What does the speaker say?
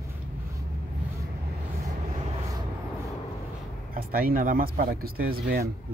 Hasta ahí nada más para que ustedes vean.